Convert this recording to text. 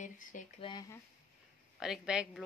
सेक रहे हैं और एक बैग।